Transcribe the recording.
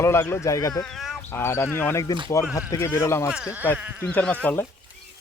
ভালো লাগলো জায়গাতে। আর আমি অনেক দিন পর ঘর থেকে বেরোলাম আজকে, প্রায় 3-4 মাস পরলে।